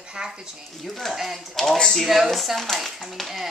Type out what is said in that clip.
Packaging. You bet. And All there's no sealable. sunlight coming in.